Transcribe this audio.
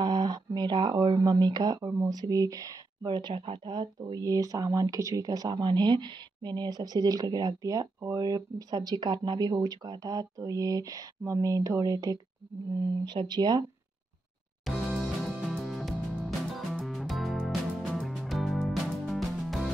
मेरा और मम्मी का, और मौसी भी व्रत रखा था। तो ये सामान खिचड़ी का सामान है, मैंने सब सीजल करके रख दिया। और सब्जी काटना भी हो चुका था, तो ये मम्मी धो रहे थे सब्जियाँ।